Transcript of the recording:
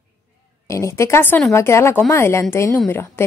En este caso nos va a quedar la coma delante del número.